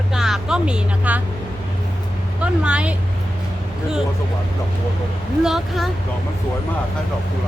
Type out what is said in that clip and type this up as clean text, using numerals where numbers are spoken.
กาก็มีนะคะ ต้นไม้ คือ บัวสวรรค์ดอกบัวสวรรค์ เหรอคะ ดอกมันสวยมากคล้ายดอกกุหลาบ